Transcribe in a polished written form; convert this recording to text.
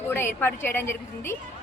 కూడా ఏర్పాటు చేయడం జరుగుతుంది.